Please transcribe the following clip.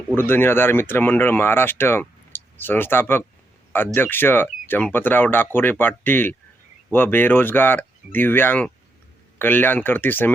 वृद्ध निराधार मित्र मंडळ महाराष्ट्र, संस्थापक अध्यक्ष चंपतराव डाकोरे पाटील व बेरोजगार दिव्यांग कल्याणकर्ती समिती.